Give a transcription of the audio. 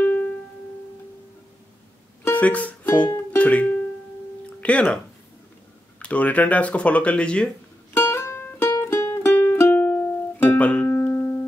6 4 3, ठीक है ना। तो रिटर्न टैप्स को फॉलो कर लीजिए। ओपन।